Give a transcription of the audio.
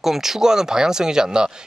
추구하는 방향성이지 않나.